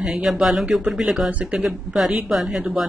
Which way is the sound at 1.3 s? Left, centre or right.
Right.